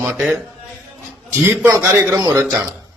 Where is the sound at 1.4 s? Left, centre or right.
Right.